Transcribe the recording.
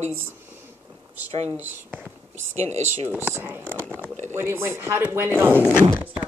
These strange skin issues. Okay. I don't know what it is. When did all these things start?